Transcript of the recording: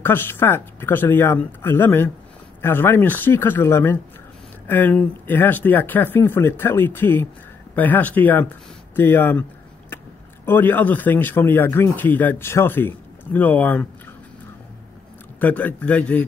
Cuts fat because of the lemon. It has vitamin C because of the lemon, and it has the caffeine from the Tetley tea, but it has the all the other things from the green tea that's healthy. You know, that they.